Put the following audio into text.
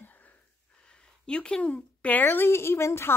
You can barely even tell.